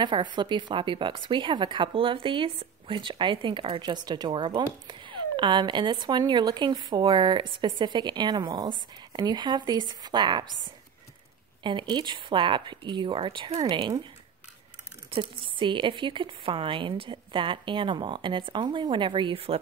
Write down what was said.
Of our Flippy Floppy books. We have a couple of these, which I think are just adorable. And this one, you're looking for specific animals, and you have these flaps, and each flap you are turning to see if you could find that animal. And it's only whenever you flip